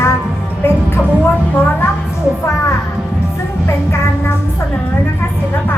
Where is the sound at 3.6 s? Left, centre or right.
Left.